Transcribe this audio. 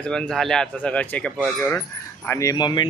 पण झाले आता सगळं चेकअप वगैरे करून आणि मम्मी.